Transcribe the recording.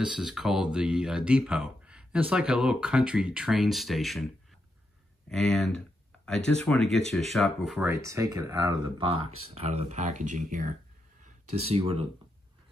This is called the Depot. And it's like a little country train station. And I just want to get you a shot before I take it out of the box, out of the packaging here, to see what it